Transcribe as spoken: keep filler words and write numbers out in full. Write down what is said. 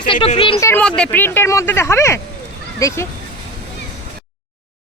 একটু প্রিন্টের মধ্যে, প্রিন্টের মধ্যে হবে দেখি।